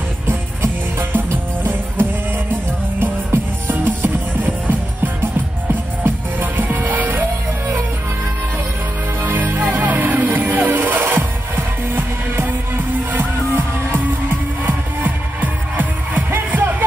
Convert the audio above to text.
Hands up.